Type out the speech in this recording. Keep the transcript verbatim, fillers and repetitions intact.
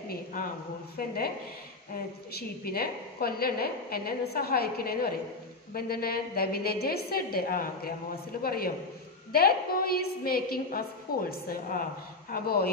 Me. ആ wolf എന്റെ ഷീപ്പിനെ കൊല്ലണേ, എന്നെ ഒന്ന് സഹായിക്കണേന്ന് പറയും. അപ്പം എന്താണ്? The villagers said, ആ ഗ്രാമവാസികൾ പറയും, "That boy is making us fools." ആ ആ ബോയ്.